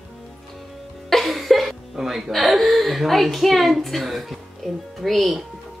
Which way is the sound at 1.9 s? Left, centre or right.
Centre.